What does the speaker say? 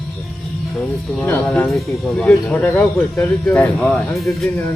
আমি তোমার মাল আমি কি করবো? তুই যদি 6 টাকাও করিস তাহলে তো তাই হয়। আমি যদি।